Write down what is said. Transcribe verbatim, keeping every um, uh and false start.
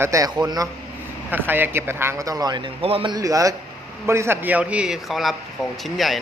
แล้วแต่คนเนาะ ถ้าใครอยากเก็บไปทางก็ต้องรอหน่อยนึง เพราะว่ามันเหลือบริษัทเดียวที่เขารับของชิ้นใหญ่